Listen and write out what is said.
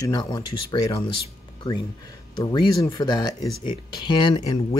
Do not want to spray it on the screen. The reason for that is it can and will.